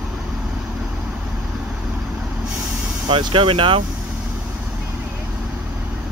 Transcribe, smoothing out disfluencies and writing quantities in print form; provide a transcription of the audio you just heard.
Right, it's going now.